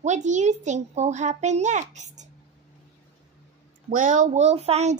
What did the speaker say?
What do you think will happen next? Well, we'll find